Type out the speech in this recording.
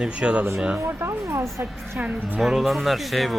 Bir şey alalım ya. Mordan mı alsak dikenli dikenli? Mor olanlar şey bu.